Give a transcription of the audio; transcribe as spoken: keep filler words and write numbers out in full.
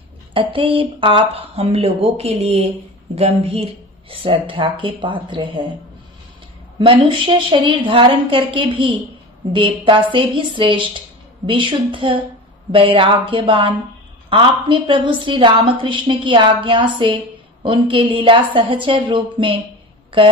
अतएव आप हम लोगों के लिए गंभीर श्रद्धा के पात्र हैं। मनुष्य शरीर धारण करके भी देवता से भी श्रेष्ठ, विशुद्ध, वैराग्यवान आपने प्रभु श्री रामकृष्ण की आज्ञा से उनके लीला सहचर रूप में।